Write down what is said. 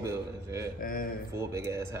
Buildings, yeah. Yeah. Full big ass